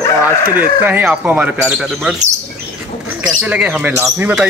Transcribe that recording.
तो आज के लिए इतना ही। आपको हमारे प्यारे प्यारे बर्ड्स कैसे लगे हमें लाजमी बताइए।